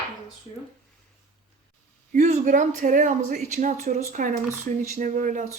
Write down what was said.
Suyu. 100 gram tereyağımızı içine atıyoruz. Kaynamış suyun içine böyle atıyoruz.